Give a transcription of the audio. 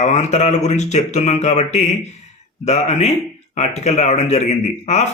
అవాంతరాల గురించి చెప్తున్నాం కాబట్టి ద అనే ఆర్టికల్ రావడం జరిగింది.